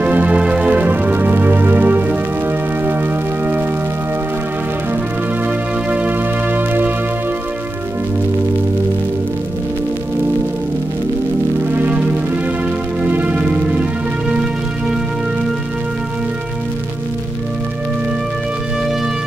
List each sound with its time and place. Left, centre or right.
0.0 s organ: right
5.9 s music: right
11.7 s music: right